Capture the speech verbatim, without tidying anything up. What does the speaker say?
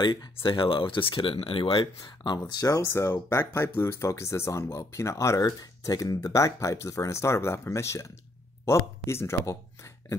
Say hello. Just kidding. Anyway, on with the show. So, Bagpipe Blues focuses on, well, Peanut Otter taking the bagpipes of Vernon's daughter without permission. Well, he's in trouble. And